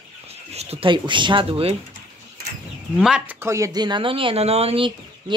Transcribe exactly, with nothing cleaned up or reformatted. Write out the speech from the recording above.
Już tutaj usiadły. Matko jedyna, no nie, no, no oni nie.